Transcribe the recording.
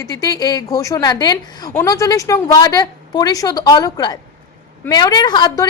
এই ঘোষণা দেন 39 নং ওয়ার্ড পরিষদ অলোক রায়। মেয়রের হাত ধরে।